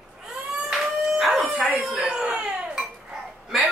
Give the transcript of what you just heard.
I don't taste nothing. Maybe.